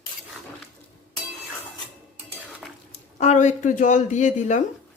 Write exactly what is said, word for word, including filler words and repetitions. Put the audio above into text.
আরও একটু জল দিয়ে দিলাম।